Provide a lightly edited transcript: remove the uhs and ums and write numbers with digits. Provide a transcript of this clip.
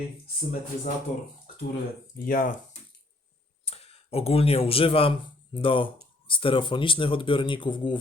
Symetryzator, który ja ogólnie używam do stereofonicznych odbiorników